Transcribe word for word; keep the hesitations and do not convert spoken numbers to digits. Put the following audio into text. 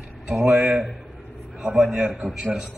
Tohle je habanérko čerstvé.